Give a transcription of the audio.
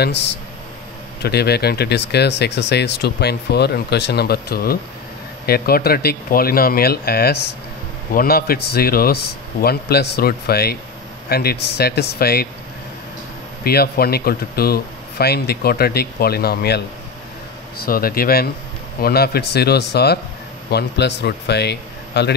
Students, today we are going to discuss exercise 2.4 and question number 2. A quadratic polynomial has one of its zeros 1 plus root 5 and it's satisfied p of 1 equal to 2. Find the quadratic polynomial. So the given one of its zeros are 1 plus root 5. Already